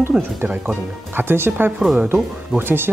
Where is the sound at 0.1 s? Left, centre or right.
Centre.